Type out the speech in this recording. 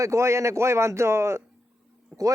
કોઈ એને કોઈ વાંધો કોઈ.